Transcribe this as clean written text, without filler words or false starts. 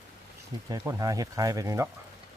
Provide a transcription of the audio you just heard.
ถืกใจคนหาเห็ดขายไปนี่เนาะ